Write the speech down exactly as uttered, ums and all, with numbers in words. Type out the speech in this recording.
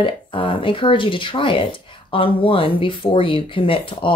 Um, encourage you to try it on one before you commit to all.